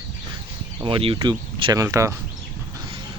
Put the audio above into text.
আমার ইউটিউব চ্যানেলটা।